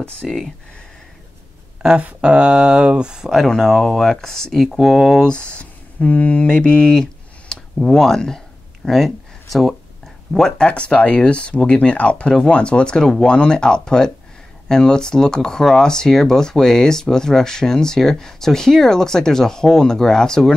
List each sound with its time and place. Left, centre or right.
0.2 s speech: centre
2.0 s speech: right
3.3 s speech: centre
5.2 s speech: centre
10.3 s speech: centre
10.7 s speech: left